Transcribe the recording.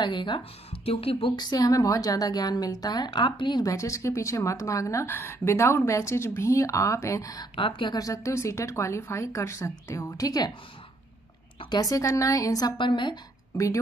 लगेगा, क्योंकि बुक से हमें बहुत ज़्यादा ज्ञान मिलता है। आप प्लीज़ बैचेज के पीछे मत भागना, विदाउट बैचेज भी आप क्या कर सकते हो, सीटेट क्वालिफाई कर सकते हो। ठीक है, कैसे करना है इन सब पर मैं वीडियो।